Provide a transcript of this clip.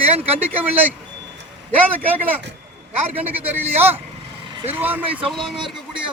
ஏன் கண்டிக்கவில்லை? ஏன் அதை கேட்கல? யார் கண்ணுக்கு தெரியலையா? சிறுபான்மை சமுதாயமாக இருக்கக்கூடிய.